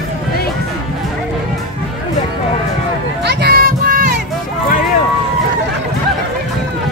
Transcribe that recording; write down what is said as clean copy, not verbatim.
Thanks. I got one! Right here.